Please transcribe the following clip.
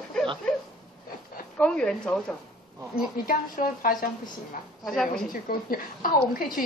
啊？公园走走。你刚刚说爬山不行吗？爬山不行。去公园啊，我们可以去。